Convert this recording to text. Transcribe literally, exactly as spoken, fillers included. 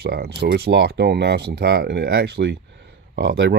Side. So it's locked on nice and tight, and it actually, uh, they run.